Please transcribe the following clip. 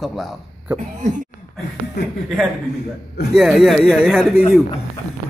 Couple hours. It had to be me, right? Yeah. It had to be you.